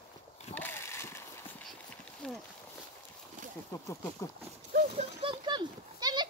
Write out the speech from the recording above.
Come, come, come, come, come. Come, come, come, come.